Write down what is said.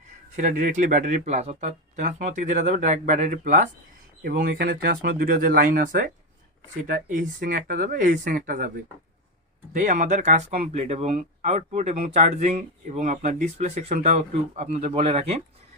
সেটা directly battery plus, অর্থাৎ transformer থেকে যেটা যাবে direct battery plus. এবং এখানে ট্রান্সফর্মার দুটো যে লাইন আছে সেটা এই সিং একটা যাবে, এই সিং একটা যাবে। এই আমাদের কাজ কমপ্লিট। এবং আউটপুট এবং চার্জিং এবং আপনার ডিসপ্লে সেকশনটাও একটু আপনাদের বলে রাখি।